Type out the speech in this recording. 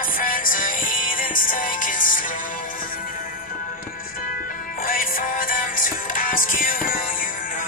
Friends are heathens, take it slow. Wait for them to ask you who you know.